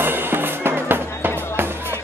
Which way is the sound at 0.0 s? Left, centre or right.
Right.